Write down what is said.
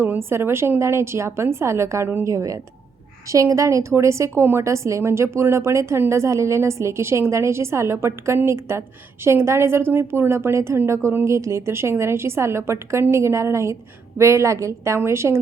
सर्व शेंगदाण्याची आपण सालं काढून घेऊयात. शेंगदाणे थोडेसे कोमट असले म्हणजे पूर्णपणे थंड झालेले नसले की शेंगदाण्याची सालं पटकन निघतात. शेंगदाणे जर तुम्ही पूर्णपणे थंड करून घेतले तर शेंगदाण्याची सालं पटकन निघणार नाहीत, वेळ लागेल. त्यामुळे.